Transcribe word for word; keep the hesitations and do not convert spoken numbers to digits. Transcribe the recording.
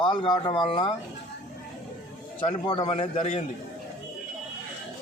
పాలు కావటం వలన చనిపోవడం అనేది జరిగింది.